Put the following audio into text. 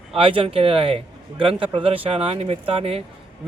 आयोजन केलेलं आहे. ग्रंथ प्रदर्शनानिमित्ताने.